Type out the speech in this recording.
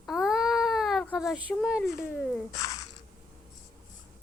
Aa, arkadaşım öldü.